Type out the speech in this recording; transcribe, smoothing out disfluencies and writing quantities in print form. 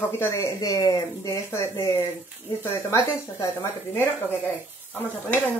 Poquito de esto de tomates, o sea, de tomate primero, lo que queráis. Vamos a ponerlo en